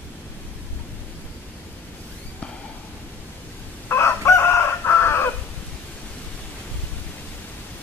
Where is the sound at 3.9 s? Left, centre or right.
Left.